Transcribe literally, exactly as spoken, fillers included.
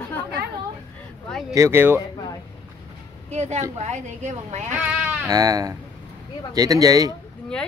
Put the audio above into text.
Kêu kêu. Kêu theo Huệ thì kêu bằng mẹ. À. Chị tên gì?